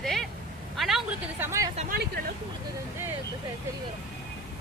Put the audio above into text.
ஆனா உங்களுக்கு இது சமாளிக்கிற அளவுக்கு உங்களுக்கு இது வந்து சரி வரும்.